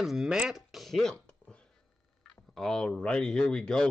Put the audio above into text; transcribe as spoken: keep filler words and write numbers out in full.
Matt Kemp. Alrighty, here we go.